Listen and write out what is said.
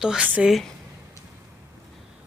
Torcer.